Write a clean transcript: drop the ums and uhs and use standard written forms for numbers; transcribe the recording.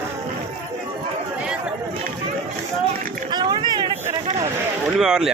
ஒன்றுமே வரலையா?